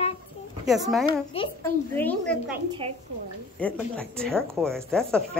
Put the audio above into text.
Yes, ma'am. This green looks like turquoise. It looks like turquoise. That's a